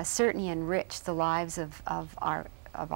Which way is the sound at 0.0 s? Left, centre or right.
Right.